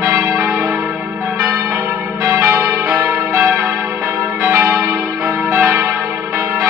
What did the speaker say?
(no speech)